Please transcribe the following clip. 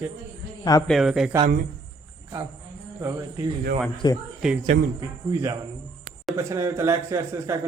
આપણે હવે કંઈ કામ નહીં, કામ તો હવે ટીવી જોવાનું છે. ટીવી જમીન પી સુઈ જવાનું. પસંદ આવ્યું તો like, share, subscribe.